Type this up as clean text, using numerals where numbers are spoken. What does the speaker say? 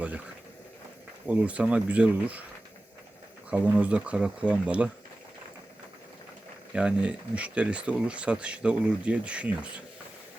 Olacak. Olursa ama güzel olur. Kavanozda karakovan balı. Yani müşterisi de olur, satışı da olur diye düşünüyoruz.